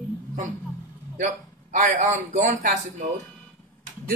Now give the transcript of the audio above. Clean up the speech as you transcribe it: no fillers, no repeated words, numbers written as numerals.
Come. Yep. Alright, go on passive mode.